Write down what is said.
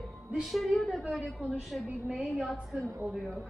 Dışarıya da böyle konuşabilmeye yatkın oluyor.